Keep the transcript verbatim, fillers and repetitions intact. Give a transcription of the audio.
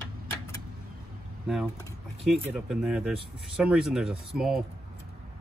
Now, I can't get up in there. There's, for some reason, there's a small